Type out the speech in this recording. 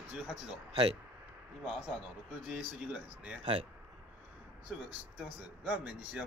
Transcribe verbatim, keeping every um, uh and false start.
じゅうはちど。はい。今朝のろくじ過ぎぐらいですね。はい。そういえば知ってます？ラーメン西山。